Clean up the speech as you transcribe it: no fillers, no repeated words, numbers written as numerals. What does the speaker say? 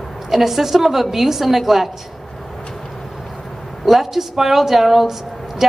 In a system of abuse and neglect, left to spiral downwards.